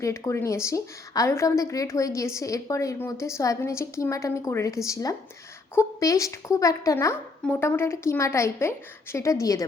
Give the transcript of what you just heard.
Great করে নিয়েছি। আলুটা আমাদের গ্রেট হয়ে গিয়েছে। এরপরে এর মধ্যে সয়াবিনের যে কিমাটা আমি করে রেখেছিলাম, খুব পেস্ট খুব একটা না, মোটামুটি একটা কিমা টাইপের, সেটা দিয়ে দেবো।